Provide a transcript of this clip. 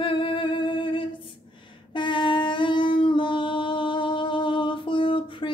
and love will